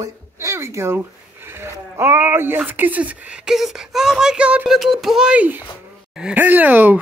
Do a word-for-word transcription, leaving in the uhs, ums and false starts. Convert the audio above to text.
There we go. Oh, yes, kisses, kisses. Oh my God, little boy. Hello.